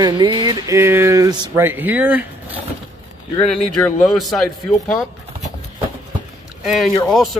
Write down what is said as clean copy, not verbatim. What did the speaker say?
Gonna need is right here. You're gonna need your Lowside fuel pump, and you're also